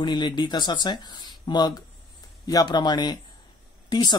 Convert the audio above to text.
गुणिले डी तसाच आहे. मग याप्रमाणे टी.